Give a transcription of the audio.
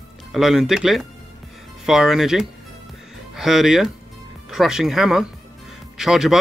Alolan Diglett, Fire Energy, Herdier, Crushing Hammer, Charjabug.